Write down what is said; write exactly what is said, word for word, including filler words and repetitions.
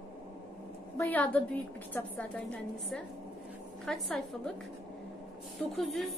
Bayağı da büyük bir kitap zaten kendisi. Kaç sayfalık? dokuz yüz.